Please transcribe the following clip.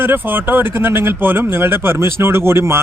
ഒരു ഫോട്ടോ എടുക്കുന്നുണ്ടെങ്കിൽ പോലും നിങ്ങളുടെ പെർമിഷനോട് കൂടി.